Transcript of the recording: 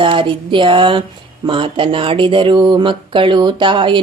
ದಾರಿದ್ರ್ಯ. ಮಾತನಾಡಿದರು ಮಕ್ಕಳು ತಾಯಿ.